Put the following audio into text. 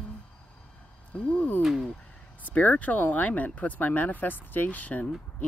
Ooh, spiritual alignment puts my manifestation